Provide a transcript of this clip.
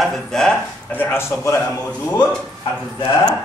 حرف الذال عندنا على السبورة الآن موجود حرف الذال.